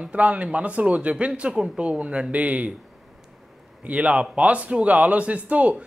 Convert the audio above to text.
మంత్రాల్ని మనసులో జపించుకుంటూ ఉండండి. ఇలా పాజిటివ్గా ఆలోచిస్తూ.